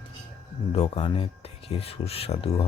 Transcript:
দোকানের থেকে সুস্বাদু।